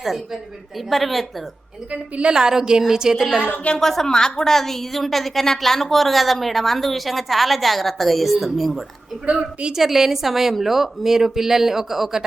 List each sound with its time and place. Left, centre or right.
0.9 s a woman's voice: centre
1.9 s a woman's voice: right
2.3 s speech: centre
3.8 s a woman's voice: centre
9.2 s a woman's voice: right
9.7 s speech: centre